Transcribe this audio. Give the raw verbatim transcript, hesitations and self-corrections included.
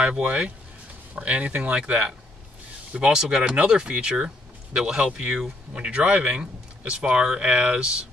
Driveway or anything like that. We've also got another feature that will help you when you're driving as far as